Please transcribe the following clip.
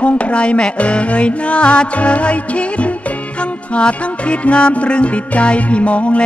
ของใครแม่เอ๋ยหน้าเชยชิดทั้งผาทั้งพิษงามตรึงติดใจพี่มอง